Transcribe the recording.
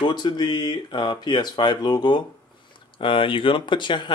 Go to the PS5 logo. You're going to put your